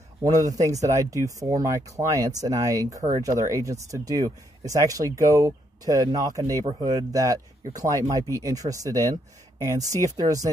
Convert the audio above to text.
One of the things that I do for my clients, and I encourage other agents to do, is actually go to knock a neighborhood that your client might be interested in and see if there's